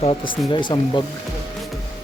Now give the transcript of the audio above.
Patatas nila isang bag.